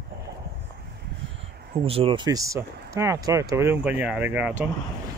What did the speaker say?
Húzódott vissza. Tehát rajta vagyunk a nyári gáton.